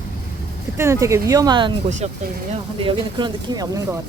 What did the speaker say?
그때는 되게 위험한 곳이었거든요. 근데 여기는 그런 느낌이 없는 것 같아요.